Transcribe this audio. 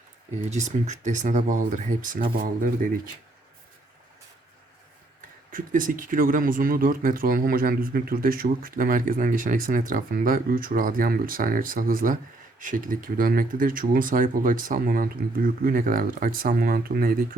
Cismin kütlesine de bağlıdır. Hepsine bağlıdır dedik. Kütlesi 2 kilogram, uzunluğu 4 metre olan homojen düzgün türdeş çubuk kütle merkezinden geçen eksen etrafında 3 radyan bölü saniye açısal hızla şekildeki gibi dönmektedir. Çubuğun sahip olduğu açısal momentumun büyüklüğü ne kadardır? Açısal momentum neydi?